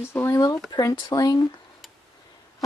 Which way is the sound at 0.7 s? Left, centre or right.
Left.